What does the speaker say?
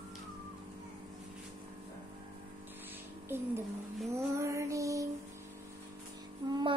In the morning,